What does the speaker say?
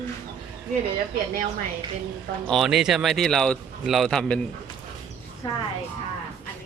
เนี่ยเดี๋ยวจะเปลี่ยนแนวใหม่เป็นตอน อ๋อ นี่ใช่ไหมที่เราทำเป็น ใช่ค่ะอันนี้